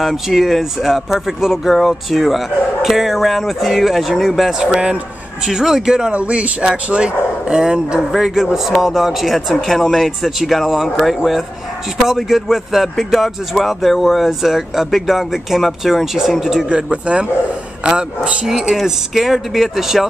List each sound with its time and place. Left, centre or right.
0.0 s a man's voice: centre
6.1 s speech: right
8.1 s speech: centre
12.2 s speech: centre
16.6 s a man's voice: right; by 20.1 s centre